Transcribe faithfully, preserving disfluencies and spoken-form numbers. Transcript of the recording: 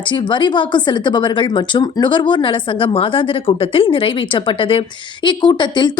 வரி வாக்கு செலுத்துபவர்கள் மற்றும் நுகர்வோர் நல சங்க மாதாந்திர கூட்டத்தில் நிறைவேற்றப்பட்டது. இக்கூட்டத்தில்.